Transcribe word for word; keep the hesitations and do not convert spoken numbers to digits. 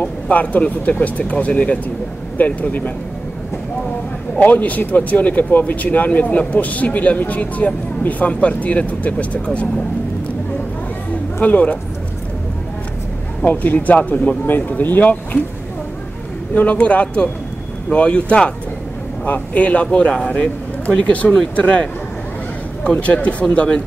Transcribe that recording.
Partono tutte queste cose negative dentro di me. Ogni situazione che può avvicinarmi ad una possibile amicizia mi fa partire tutte queste cose qua. Allora, ho utilizzato il movimento degli occhi e ho lavorato, l'ho aiutato a elaborare quelli che sono i tre concetti fondamentali.